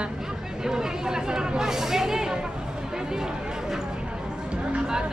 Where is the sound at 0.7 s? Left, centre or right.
Centre.